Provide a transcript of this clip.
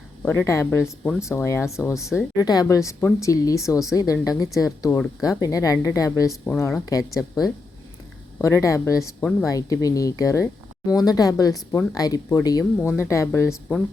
1 table spoon soya sauce, 1 table spoon chilli sauce ഇതുണ്ടെങ്കിൽ ചേർത്ത് കൊടുക്കുക. പിന്നെ 2 ടേബിൾ സ്പൂണോളം ketchup, 1 table spoon white vinegar, 3 table spoon അരിപ്പൊടിയും 3 table spoon.